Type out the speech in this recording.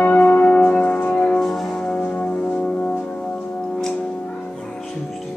On a Tuesday.